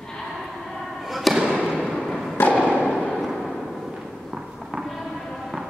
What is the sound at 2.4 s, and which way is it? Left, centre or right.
Thump, left.